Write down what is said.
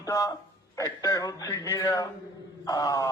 একটাই হচ্ছে গিয়া।